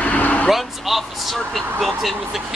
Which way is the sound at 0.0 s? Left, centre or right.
Left.